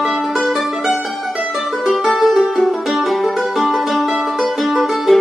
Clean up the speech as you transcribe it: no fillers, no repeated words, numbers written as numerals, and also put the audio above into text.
(no speech)